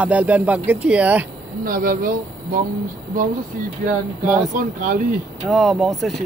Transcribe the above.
Bel pen bang kici e? Na bel bel bawngsa si pian ka kon kali. Oh, bawngsa si.